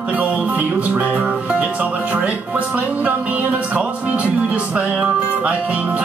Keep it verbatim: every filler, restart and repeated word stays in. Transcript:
The goldfields rare. It's all a trick was played on me and it's caused me to despair. I came to